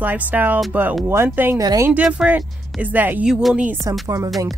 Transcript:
lifestyle, but one thing that ain't different is that you will need some form of income.